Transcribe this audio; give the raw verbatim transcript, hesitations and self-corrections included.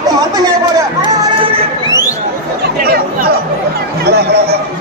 வந்து போற.